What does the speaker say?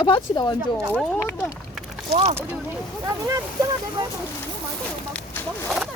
밭이다 완전. 와, 어디 어디. 야, 민아 비켜봐 제발. 너무 많다. 막 나온다.